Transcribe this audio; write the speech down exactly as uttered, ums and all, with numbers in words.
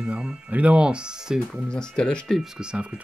Une arme. Évidemment, c'est pour nous inciter à l'acheter, puisque c'est un free.